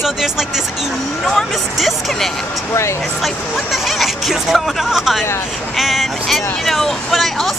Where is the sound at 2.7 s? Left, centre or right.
Left.